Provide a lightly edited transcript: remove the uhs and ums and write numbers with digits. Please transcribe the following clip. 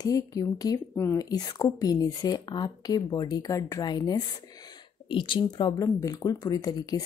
थी, क्योंकि इसको पीने से आपके बॉडी का dryness, etching problem बिल्कुल पूरी तरीके।